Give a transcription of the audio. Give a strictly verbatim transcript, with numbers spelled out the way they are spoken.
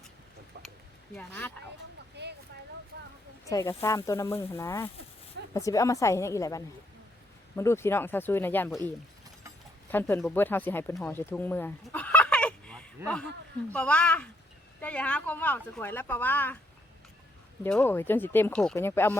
อย่านะเถา ใส่กระซ้ำตัวน้ำมึงหั่นนะ มันสิไปเอามาใส่ให้ยังอีหลายบัดนี้ มึงดูพี่น้องซาซุยนะย่านบ่อิ่ม คันเพิ่นบ่เบิดเฮาสิให้เพิ่นห่อใส่ถุงเมื่อ ปะว่า เจะอย่าหาความเว่าจะข่อยแล้วปะว่า เดี๋ยวจนสิเต็มโคกก็ยังไปเอามา